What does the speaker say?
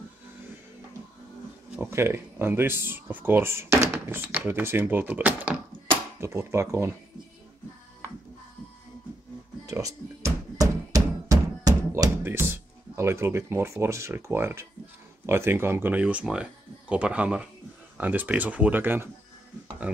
Okay, and this, of course, is pretty simple to put back on. Just like this. A little bit more force is required. I think I'm gonna use my copper hammer and this piece of wood again. And